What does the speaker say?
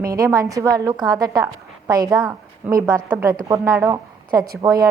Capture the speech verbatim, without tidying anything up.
మీరే మంచివాళ్ళు కాదట. పైగా మీ భర్త బ్రతికున్నాడో చచ్చిపోయాడో.